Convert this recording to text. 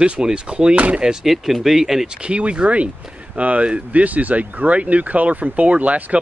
This one is clean as it can be, and it's kiwi green. This is a great new color from Ford. Last couple